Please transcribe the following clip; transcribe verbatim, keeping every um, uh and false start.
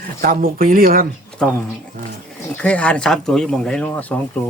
ตามมุกพญาลีท่าน ต้อง เคยอ่านสามตัวอยู่หม่องใดเนาะสองตัว